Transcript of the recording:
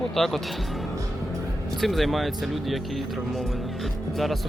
Отак от. Цим займаються люди, які травмовані. Зараз.